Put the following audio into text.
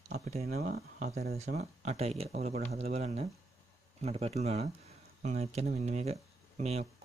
අපිට එනවා 4.8යි කියලා. ඔයගොල්ලෝ පොඩ්ඩක් හදලා බලන්න. මට පැටලුණා නම් මං ආයෙත් කියන්න මෙන්න මේක මේ.